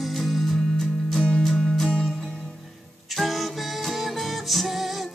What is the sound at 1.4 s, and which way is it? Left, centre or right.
Music, centre.